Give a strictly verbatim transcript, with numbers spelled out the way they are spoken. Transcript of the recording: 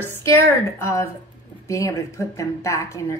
Scared of being able to put them back in their